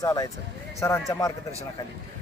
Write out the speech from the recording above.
चालायचं सरांच्या मार्गदर्शनाखाली.